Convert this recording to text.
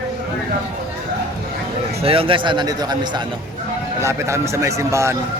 So yun guys, nandito kami sa ano. Malapit na kami sa may simbahan.